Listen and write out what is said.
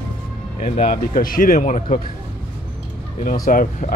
And because she didn't want to cook, you know, so